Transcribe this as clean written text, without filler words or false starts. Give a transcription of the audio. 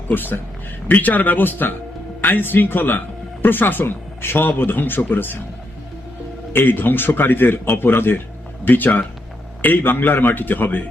করছেন, বিচার ব্যবস্থা, আইন শৃঙ্খলা, প্রশাসন সব ধ্বংস করেছেন। এই ধ্বংসকারীদের অপরাধের বিচার এই বাংলার মাটিতে হবে।